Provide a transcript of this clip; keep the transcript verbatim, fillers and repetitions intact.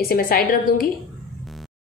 इसे मैं साइड रख दूंगी।